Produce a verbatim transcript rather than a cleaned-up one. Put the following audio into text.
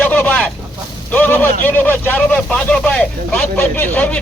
एक रुपये, दोन रुपये, तीन रुपये, चार रुपये, पाच रुपये, पाच, पंचवीस, सव्वीस.